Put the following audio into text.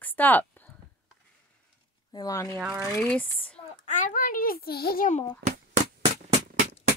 Next up, Leilani Amaris. I want to use the animal.